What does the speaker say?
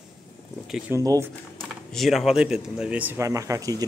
Coloquei aqui um novo. Gira a roda aí, Pedro, pra ver se vai marcar aqui.